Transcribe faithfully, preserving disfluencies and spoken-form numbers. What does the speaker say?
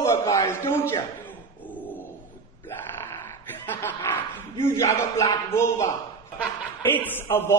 Cars, don't you? Oh, black. You drive a black Rover. It's a